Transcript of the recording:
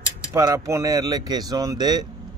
Para ponerle que son de